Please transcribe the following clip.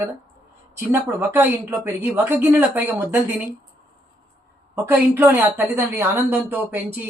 కదా. చిన్నప్పుడు ఒక ఇంట్లో పెరిగి ఒక గిన్నెల పైగా ముద్దలు తిని ఒక ఇంట్లోనే ఆ తల్లిదండ్రుని ఆనందంతో పెంచి.